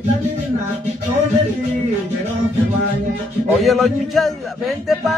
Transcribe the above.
Oye, los muchachos, vente pa'